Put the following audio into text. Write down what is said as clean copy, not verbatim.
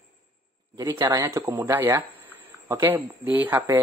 Jadi caranya cukup mudah ya. Oke, di HP